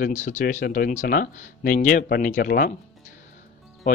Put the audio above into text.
Situation இருந்துச்சுன்னா நீங்கள் பண்ணிக்கிறலாம்.